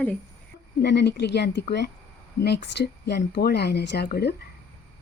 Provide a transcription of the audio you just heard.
ಅದೇ ನನ್ನ ನಿಕ್ಲಿಗೆ ಯಾನ್ ತಿಕ್ಕುವೆ ನೆಕ್ಸ್ಟ್ ಯಾನ್ ಪೋಡಾಯನ ಜಾಗಡು.